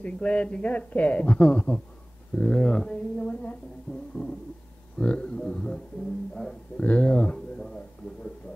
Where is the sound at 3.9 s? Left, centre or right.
Centre.